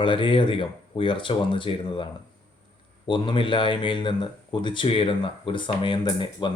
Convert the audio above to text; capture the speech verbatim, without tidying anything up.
വളരെയധികം ഉയർച്ച വന്നു ചേരുന്നതാണ്. ഒന്നുമില്ലായ്മയിൽ നിന്ന് കുതിച്ചുയരുന്ന ഒരു സമയം തന്നെ വന്നു.